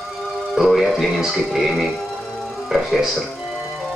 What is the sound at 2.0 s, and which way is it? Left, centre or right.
Music, centre.